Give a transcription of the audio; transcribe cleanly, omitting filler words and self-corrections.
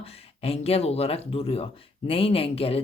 engel olarak duruyor. Neyin engeli?